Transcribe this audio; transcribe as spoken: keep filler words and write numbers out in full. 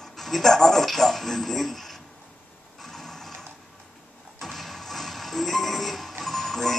Get that auto shot in, dude.